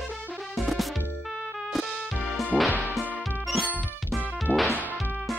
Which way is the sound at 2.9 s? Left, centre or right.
Centre.